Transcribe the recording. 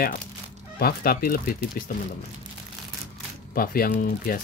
Kayak buff tapi lebih tipis teman-teman. Buff yang biasa.